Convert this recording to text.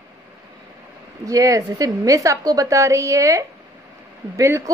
Yes, जैसे miss आपको बता रही है, बिल्कुल।